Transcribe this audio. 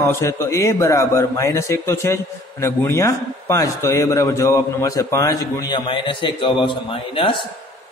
આવશે? તો એ બરાબર -1 તો છે જ અને ગુણ્યા 5, તો એ બરાબર જવાબ આપને મળશે 5 ગુણ્યા -1, જવાબ આવશે માઇનસ.